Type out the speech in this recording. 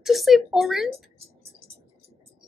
To save Orin.